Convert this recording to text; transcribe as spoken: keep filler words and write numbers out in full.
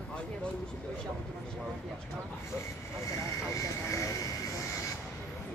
Śmierci mi się posiało, to właśnie owieczka. A teraz.